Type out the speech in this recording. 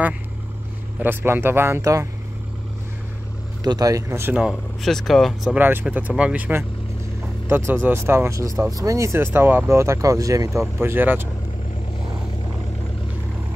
Rozplantowałem to. Tutaj, znaczy no, wszystko zabraliśmy to, co mogliśmy. To, co zostało, znaczy zostało. W sumie nic nie zostało, aby o tak z ziemi to pozdzierać.